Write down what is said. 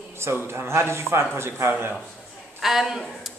So, how did you find Project Paranoia?